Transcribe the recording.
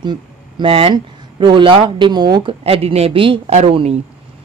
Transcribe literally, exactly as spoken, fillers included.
Man, Rolla, Dimmock, Adenebi, Aroni.